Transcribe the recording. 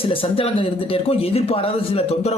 சில சஞ்சலங்கள் இருந்துட்டே இருக்கும். எதிர்பாராத சில தொந்தரவு.